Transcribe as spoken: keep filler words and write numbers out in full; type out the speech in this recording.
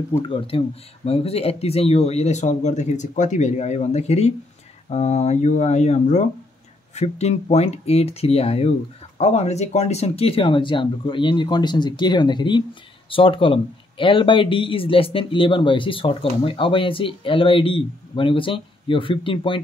Put गर्थ्यौँ। भनेको चाहिँ यति चाहिँ यो यसलाई सल्भ गर्दाखेरि चाहिँ कति भ्याल्यु आयो भन्दाखेरि यो आयो हाम्रो fifteen point at three आयो। अब हामीले चाहिँ कन्डिसन के थियो, हाम्रो चाहिँ हाम्रो यहाँनिर कन्डिसन चाहिँ के थियो भन्दाखेरि short column L by D is less than eleven भएपछि सर्ट कलम है। अब यहाँ चाहिँ L by D भनेको चाहिँ यो फिफ्टिन पोइन्ट।